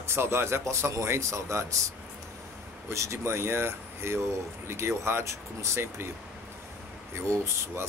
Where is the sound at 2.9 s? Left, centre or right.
Right.